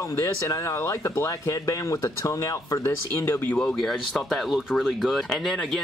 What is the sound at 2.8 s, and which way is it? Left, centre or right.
Speech, left.